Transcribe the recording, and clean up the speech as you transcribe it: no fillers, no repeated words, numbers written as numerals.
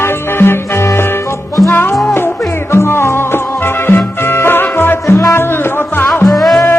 ย กบก็เหงาพี่ก็งอย ฟ้าคอยจะลั่นโอสาวเอ๋